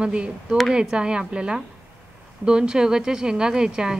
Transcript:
तो घ्यायचा आहे आपल्याला. 2 शेवग्याच्या शेंगा घ्यायच्या आहेत.